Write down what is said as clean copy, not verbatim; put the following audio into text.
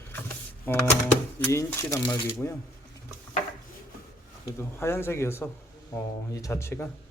2인치 단말기고요. 그래도 하얀색이어서 이 자체가.